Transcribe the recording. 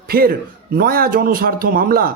ফের নয়া জনস্বার্থ মামলা।